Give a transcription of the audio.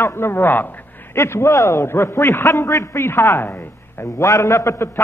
Mountain of rock. Its walls were 300 feet high and wide enough at the top.